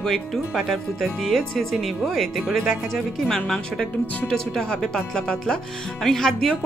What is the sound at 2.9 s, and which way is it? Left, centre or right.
Speech, centre.